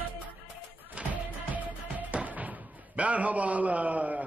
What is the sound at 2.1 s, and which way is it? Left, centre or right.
A man's voice, right.